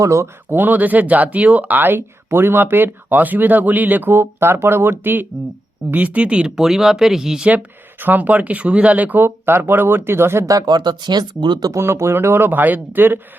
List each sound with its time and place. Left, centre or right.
0.0 s speech: right
0.5 s speech: right
5.9 s speech: right
6.6 s speech: centre
7.4 s speech: right
10.7 s speech: right
11.8 s speech: right